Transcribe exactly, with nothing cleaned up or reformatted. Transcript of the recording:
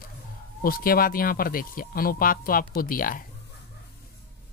उसके बाद यहाँ पर देखिए अनुपात तो आपको दिया है।